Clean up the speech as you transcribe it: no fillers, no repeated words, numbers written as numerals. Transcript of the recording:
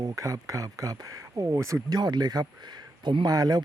ครับครับครับโอ้สุดยอดเลยครับ ผมมาแล้ว